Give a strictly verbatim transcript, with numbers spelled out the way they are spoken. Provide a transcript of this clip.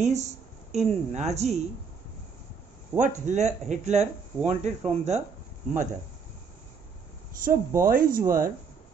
Means in Nazi, what Hitler wanted from the mother. So boys were.